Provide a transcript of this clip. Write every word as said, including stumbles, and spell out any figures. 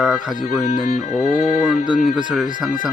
가지고 있는 모든 것을 상상.